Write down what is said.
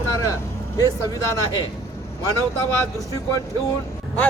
हे संविधान आहे. मानवतावाद दृष्टिकोन ठेवून हा.